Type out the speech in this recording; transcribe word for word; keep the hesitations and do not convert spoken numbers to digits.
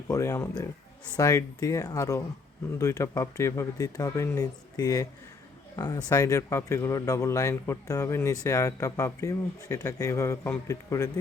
পরে আমাদের সাইড দিয়ে আরও দুইটা পাপড়ি এভাবে দিতে হবে। নিচ দিয়ে সাইডের পাপড়িগুলো ডাবল লাইন করতে হবে, নিচে আরেকটা পাপড়ি এবং সেটাকে এভাবে কমপ্লিট করে দিই।